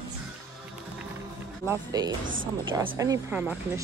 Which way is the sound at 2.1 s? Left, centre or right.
Right.